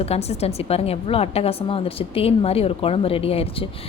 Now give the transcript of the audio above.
Consistency பாருங்கள், எவ்வளோ அட்டகாசமாக வந்துருச்சு. தேன் மாதிரி ஒரு குழம்பு ரெடி ஆயிடுச்சு.